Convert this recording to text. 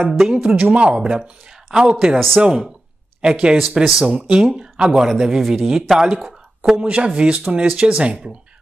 Dentro de uma obra. A alteração é que a expressão in agora deve vir em itálico, como já visto neste exemplo.